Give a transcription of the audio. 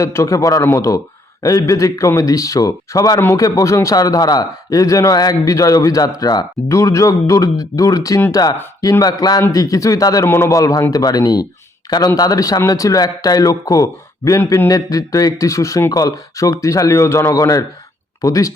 চোখে পড়ার মতো এই ব্যতিক্রমী দৃশ্য। সবার মুখে প্রশংসার ধারা, এ যেন এক বিজয় অভিযাত্রা। দুর্যোগ, দুশ্চিন্তা কিংবা ক্লান্তি কিছুই তাদের মনোবল ভাঙতে পারেনি, কারণ তাদের সামনে ছিল একটাই লক্ষ্য, বিএনপির নেতৃত্বে একটি সুশৃঙ্খল, শক্তিশালী ও জনগণের প্রতিষ্ঠা।